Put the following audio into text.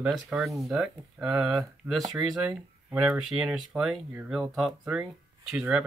Best card in the deck. This Rize, whenever she enters play, you reveal top 3, choose a rapid.